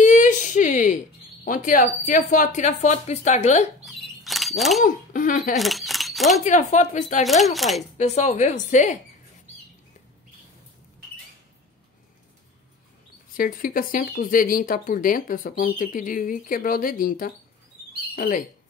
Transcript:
Ixi! Vamos tirar foto pro Instagram. Vamos? Vamos tirar foto pro Instagram, rapaz? O pessoal vê você. Certifica sempre que os dedinhos tá por dentro, pessoal, pra não ter perigo de quebrar o dedinho, tá? Olha aí.